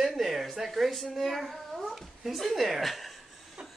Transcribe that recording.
In there? Is that Grace in there? No. Who's in there?